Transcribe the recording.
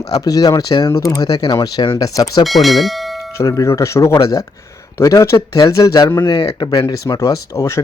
আপনি যদি আমার চ্যানেল নতুন হয়ে থাকেন, আমার চ্যানেলটা সাবস্ক্রাইব করে নেবেন। চলুন ভিডিওটা শুরু করা যাক। তো এটা হচ্ছে থেলজেল জার্মানির একটা ব্র্যান্ডের স্মার্ট ওয়াচ। অবশ্যই।